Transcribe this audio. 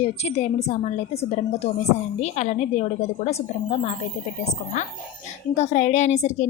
వచ్చి దేవుడి సామాన్లు అయితే శుభ్రంగా తోమేశానండి. అలానే దేవుడి గది కూడా శుభ్రంగా మాప్ అయితే పెట్టేసుకున్నా. ఇంకా ఫ్రైడే అనేసరికి.